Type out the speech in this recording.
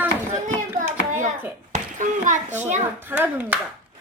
손을 봐봐요. 이렇게 손같이요. 이걸 달아줍니다.